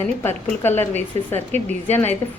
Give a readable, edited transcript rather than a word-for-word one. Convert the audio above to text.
కానీ purple colour వేసేసరికి design అయితే.